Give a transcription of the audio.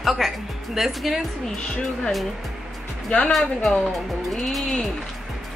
Okay, let's get into these shoes, honey. Y'all not even gonna believe.